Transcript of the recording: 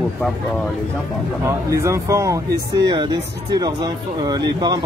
Par les enfants. Alors, les enfants essaient d'inciter leurs enfants, les parents.